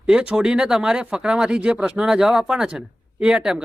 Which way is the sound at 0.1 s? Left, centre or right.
Centre.